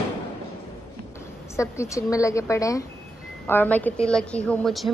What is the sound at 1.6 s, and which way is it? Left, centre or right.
A woman's voice, centre.